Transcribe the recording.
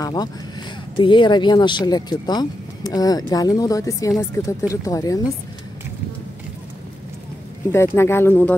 Tai jie yra vienas šalia kito, gali naudotis vienas kito teritorijomis, bet negali naudotis.